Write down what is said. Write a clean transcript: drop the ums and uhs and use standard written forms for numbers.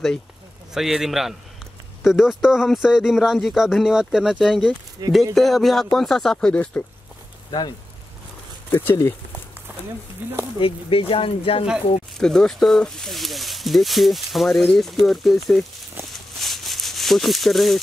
सैयद इमरान। तो दोस्तों हम सैयद इमरान जी का धन्यवाद करना चाहेंगे। देखते हैं अब यहाँ कौन सा सांप है दोस्तों। तो चलिए एक बेजान जान को। तो दोस्तों देखिए हमारे रेस्क्यूअर कैसे कोशिश कर रहे हैं।